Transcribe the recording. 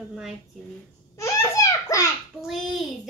My too. Please.